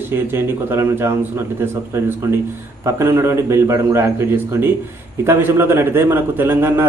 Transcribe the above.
Share చేయండి. కొత్త channel చూస్తున్నట్లయితే సబ్స్క్రైబ్ చేసుకోండి. పక్కన ఉన్నటువంటి బెల్ బటన్ కూడా యాక్టివేట్ చేసుకోండి. ఇక విషయంలోకి నడితే మనకు తెలంగాణ